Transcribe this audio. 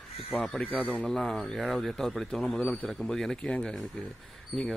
இப்போ படிக்காதவங்கெல்லாம் 7வது 8வது படித்தவங்களாம் முதலமைச்சர் இருக்கும்போது எனக்கு ஏங்க எனக்கு நீங்கள்